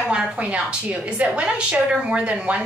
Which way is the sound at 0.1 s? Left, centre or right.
Centre.